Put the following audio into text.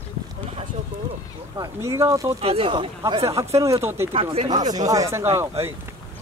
はい、右側を通ってずっと白線の上を通って行ってきます。白線側を。はい。